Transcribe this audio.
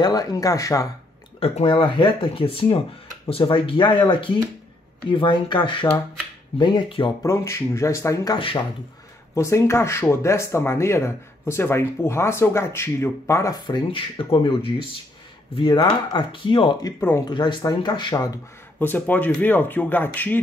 Ela encaixar com ela reta aqui assim, ó, você vai guiar ela aqui e vai encaixar bem aqui, ó, prontinho, já está encaixado. Você encaixou desta maneira, você vai empurrar seu gatilho para frente, como eu disse, virar aqui, ó, e pronto, já está encaixado. Você pode ver, ó, que o gatilho